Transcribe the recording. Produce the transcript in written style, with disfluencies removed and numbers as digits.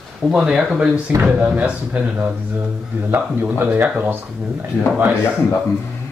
Oben an der Jacke bei dem Sinclair da im ersten Panel da, diese Lappen, die unter der Jacke rausgucken, sind eigentlich Der weiß. Jackenlappen.